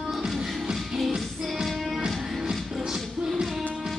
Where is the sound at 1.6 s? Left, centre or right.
Centre.